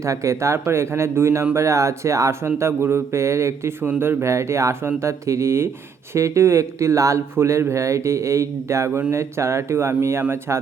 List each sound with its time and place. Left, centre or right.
0.0 s speech: right
3.8 s speech: right